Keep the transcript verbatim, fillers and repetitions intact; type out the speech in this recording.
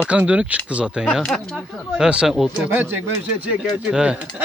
Arkan dönük çıktı zaten ya. He sen otur. Ben çek, ben şey çek, çek. He.